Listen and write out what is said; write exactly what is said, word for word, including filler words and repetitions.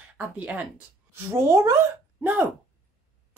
At the end. Drawer? No.